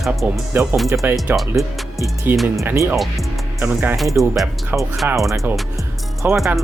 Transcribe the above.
ครับผมเดี๋ยวผมจะไปเจาะลึกอีกทีหนึ่งอันนี้ออกกำลังกายให้ดูแบบคร่าวๆนะครับผมเพราะว่าการ